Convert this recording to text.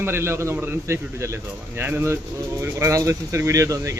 എല്ലാവർക്കും നമ്മുടെ rinse life YouTube channel സ്വാഗതം. ഞാനിന്ന് ഒരു കുറേ നാളത്തെ ശേഷം ഒരു വീഡിയോ ആയിട്ട് വന്നേക്കാം.